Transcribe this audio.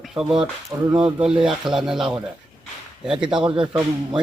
সবর অরুণোদয় লইয়া খেলা মেলা করে। এ কিতা করছে, সব।